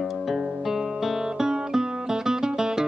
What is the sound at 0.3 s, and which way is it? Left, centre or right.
Music, centre.